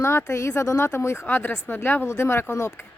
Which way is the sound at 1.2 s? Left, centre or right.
Left.